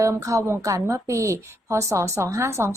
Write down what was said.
ริ่มเข้าวงการเมื่อปี พ.ศ.